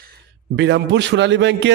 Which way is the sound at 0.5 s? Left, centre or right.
Right.